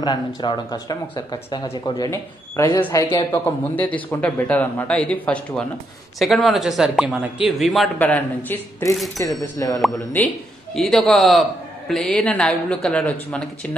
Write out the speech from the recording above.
Brand నుంచి రావడం కష్టం. ఒకసారి ఖచ్చితంగా చెక్అవుట్ చేయండి. ప్రైజెస్ హైక్ అయిపోక ముందే తీసుకుంటే బెటర్ అనమాట. ఇది first one. Second one వచ్చేసరికి మనకి విమార్ట్ బ్రాండ్ నుంచి 360 రూపీస్లో అవైలబుల్ ఉంది. ఇది ఒక plain and navy blue colour వచ్చి మనకి చిన్న